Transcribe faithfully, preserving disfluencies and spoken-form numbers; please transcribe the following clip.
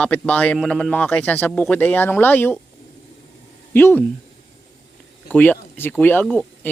Kapitbahay mo naman mga kaisan sa bukid ay anong layo. Yun. Kuya, si Kuya Ago.